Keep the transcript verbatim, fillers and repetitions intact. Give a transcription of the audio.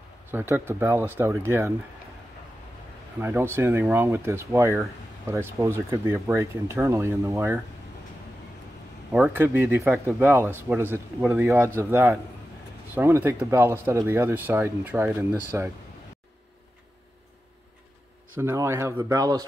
So I took the ballast out again, and I don't see anything wrong with this wire, but I suppose there could be a break internally in the wire. Or it could be a defective ballast. What is it? What are the odds of that? So I'm gonna take the ballast out of the other side and try it in this side. So now I have the ballast